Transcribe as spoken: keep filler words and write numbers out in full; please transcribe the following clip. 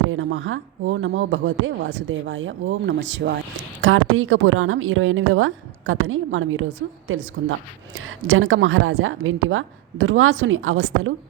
నమః. ఓం నమో భగవతే వాసుదేవాయ. ఓం నమ శివాయ. కార్తీక పురాణం ఇరవై ఎనిమిదవ కథని మనం ఈరోజు తెలుసుకుందాం. జనక మహారాజా వింటివా దుర్వాసుని అవస్థలు.